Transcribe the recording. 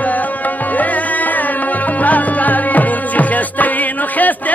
چې ښایسته وي نو ښایسته.